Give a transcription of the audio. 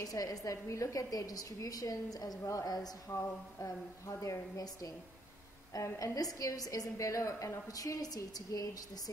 Is that we look at their distributions as well as how they're nesting. And this gives Ezemvelo an opportunity to gauge the